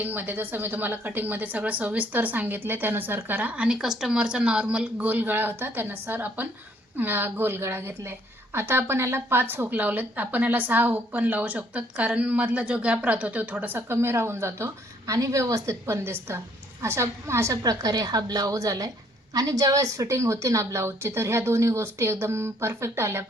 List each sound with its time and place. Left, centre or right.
0.0 s a woman's voice: right